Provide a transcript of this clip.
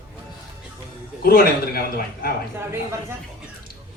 குருவனை வந்துருங்க, வந்து வாங்கி. வாங்கி.